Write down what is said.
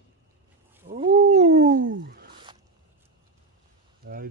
Ooh. I